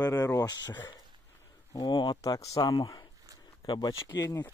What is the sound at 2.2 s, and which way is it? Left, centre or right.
Speech, left.